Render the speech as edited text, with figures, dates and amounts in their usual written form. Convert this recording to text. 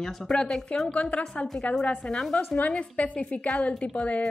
Protección contra salpicaduras en ambos. No han especificado el tipo de